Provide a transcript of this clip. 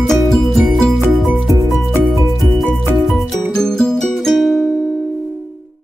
(no speech)